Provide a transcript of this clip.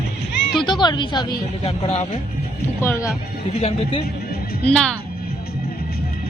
তুই তো করবি সবই। চান করা হবে। তুই করগা। তুই কি চান করতে? না।